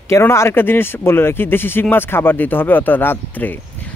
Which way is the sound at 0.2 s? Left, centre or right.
Left.